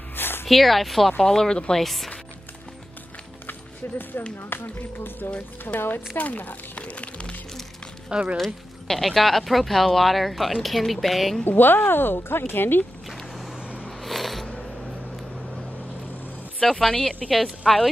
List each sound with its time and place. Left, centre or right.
0.1 s a sound: left
0.5 s speech: centre
1.2 s speech: centre
3.8 s speech: left
6.1 s speech: left
6.8 s music: left
8.1 s speech: right
8.8 s speech: centre
11.4 s speech: left
13.3 s vehicle: centre
13.6 s a sound: right
14.0 s a sound: centre
15.3 s vehicle: centre
16.8 s speech: centre